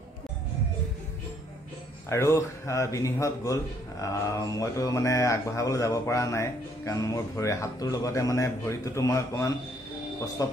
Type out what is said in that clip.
আৰু বিনিহঁত গ'ল, মইতো মানে আগবঢ়াবলৈ যাব পৰা নাই, কাৰণ মোৰ ভৰি হাতটোৰ লগতে মানে ভৰিটোতো মই অকণমান কষ্ট।